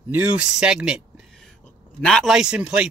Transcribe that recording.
New segment. Not license plate.